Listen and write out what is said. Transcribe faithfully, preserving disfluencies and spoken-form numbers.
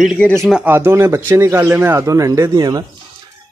किया जिसमें आधों ने बच्चे निकाले में, आधों ने अंडे दिए हैं।